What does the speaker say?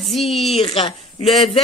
Le.